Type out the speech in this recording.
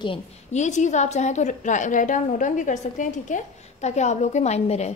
ये चीज़ आप चाहें तो write down, note down भी कर सकते हैं, ठीक है, ताकि आप लोगों के माइंड में रहे।